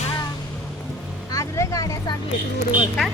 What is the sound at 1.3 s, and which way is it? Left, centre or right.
Speech, left.